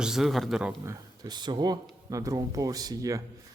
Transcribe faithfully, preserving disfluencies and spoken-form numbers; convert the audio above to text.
З гардеробною. Тобто всього на другому поверсі є.